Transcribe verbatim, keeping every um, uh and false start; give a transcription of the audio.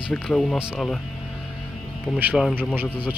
Zwykle u nas, ale pomyślałem, że może to.